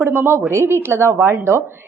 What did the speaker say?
குடும்பமா ஒரே வீட்டில தான் வாழ்ந்தோம்.